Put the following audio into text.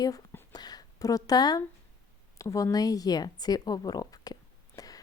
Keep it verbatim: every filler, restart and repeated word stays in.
Проте вони є, ці обробки.